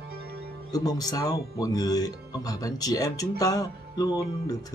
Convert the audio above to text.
Ước mong sao mọi người, ông bà và anh chị em chúng ta luôn được.